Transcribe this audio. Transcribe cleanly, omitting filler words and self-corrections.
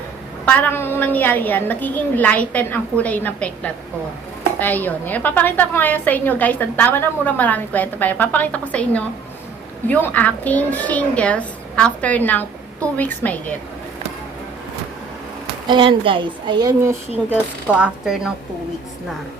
Parang nangyari yan, nagiging lighten ang kulay ng peklat ko. Ayun. Eh, papakita ko ngayon sa inyo guys, ang tama na mura, maraming kwento. Pero papakita ko sa inyo yung aking shingles after ng 2 weeks mahigit. Ayan guys, ayan yung shingles ko after ng 2 weeks na.